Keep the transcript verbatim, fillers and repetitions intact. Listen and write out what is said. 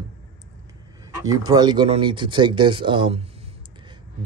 You're probably gonna need to take this um,